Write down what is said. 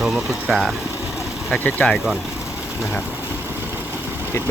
โทรมาปรึกษา ค่าใช้จ่ายก่อน นะครับ ติด